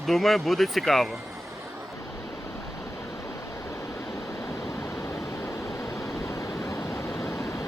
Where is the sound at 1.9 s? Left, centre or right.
Left.